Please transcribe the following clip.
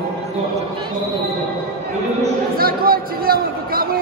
Закончи левый боковые.